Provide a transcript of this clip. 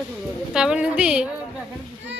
Taboni di.